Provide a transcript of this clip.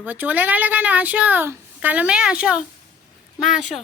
চলে গেলে কেন? আসো কালো মেয়ে, আসো মা, আসো।